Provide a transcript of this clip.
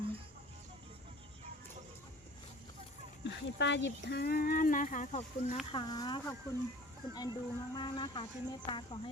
ให้ป้าหยิบท่านนะคะ ขอบคุณนะคะ ขอบคุณคุณแอนดูมากๆนะคะ ที่เมตตาขอให้